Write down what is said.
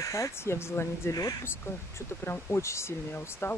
Я взяла неделю отпуска. Что-то прям очень сильно я устала.